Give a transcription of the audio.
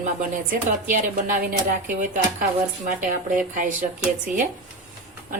બને છે. તો અત્યારે બનાવીને રાખી હોય તો આખા વર્ષ માટે આપણે ખાઈ શકીએ છીએ.